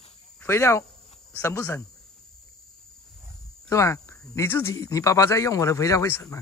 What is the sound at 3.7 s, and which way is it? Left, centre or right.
Speech, centre.